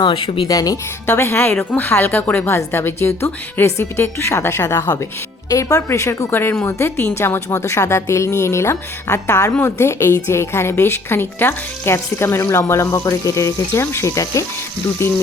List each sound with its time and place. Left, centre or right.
0.0 s speech: left
0.4 s speech: left
1.0 s speech: left